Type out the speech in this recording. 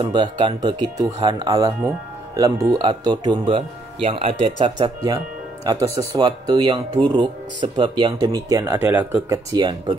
Persembahkan bagi Tuhan Allahmu lembu atau domba yang ada cacatnya atau sesuatu yang buruk, sebab yang demikian adalah kekejian bagi.